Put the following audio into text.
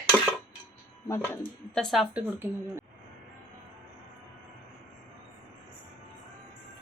Mutton ఎంత సాఫ్ట్గా ఉడికిందో.